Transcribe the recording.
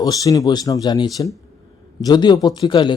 অশ্বিনী বৈষ্ণব জানিয়েছেন। যদিও পত্রিকায়।